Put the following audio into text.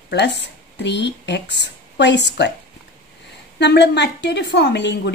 Plus 3xy square. നമ്മൾ മറ്റൊരു ഫോർമുലയും കൂടി.